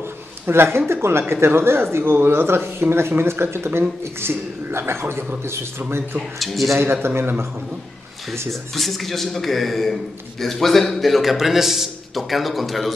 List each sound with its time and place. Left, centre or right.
0.5 s a woman's voice: right
6.4 s a man's voice: centre
6.7 s a woman's voice: right
8.5 s a man's voice: centre